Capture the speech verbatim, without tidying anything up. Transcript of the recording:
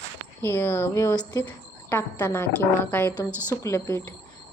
हे व्यवस्थित टाकताना किंवा काय तुमचं सुकलं पीठ.